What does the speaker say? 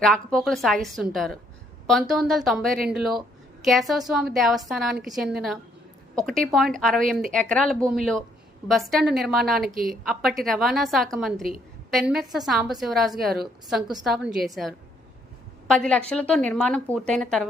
రాకపోకలు సాగిస్తుంటారు. 1992లో కేశవస్వామి దేవస్థానానికి చెందిన 1.68 ఎకరాల భూమిలో బస్టాండు నిర్మాణానికి అప్పటి రవాణా శాఖ మంత్రి పెన్మెత్స సాంబశివరాజు గారు శంకుస్థాపన చేశారు. 10 లక్షలతో నిర్మాణం పూర్తయిన తర్వాత.